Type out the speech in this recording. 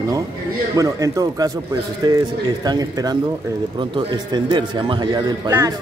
¿No? Bueno, en todo caso, pues ustedes están esperando de pronto extenderse a más allá del país.